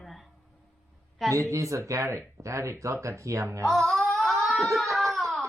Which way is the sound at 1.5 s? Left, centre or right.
Right.